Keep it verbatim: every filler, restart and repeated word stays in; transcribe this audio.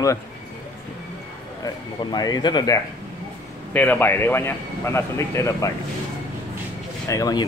Luôn. Đấy, một con máy rất là đẹp. tê lờ bảy đấy các bác nhé, Panasonic tê lờ bảy. Đây các bạn nhìn.